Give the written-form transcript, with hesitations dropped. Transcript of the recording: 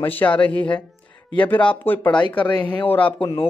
समस्या आ रही है, या फिर आप कोई पढ़ाई कर रहे हैं और आपको।